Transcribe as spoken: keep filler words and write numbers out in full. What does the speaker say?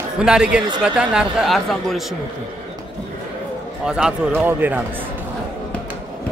Hunariga nisbatan narxi arzon bo'lishi mumkin. Hozir obzorni olib beramiz.